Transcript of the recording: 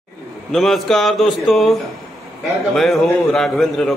नमस्कार दोस्तों, मैं हूं राघवेंद्र।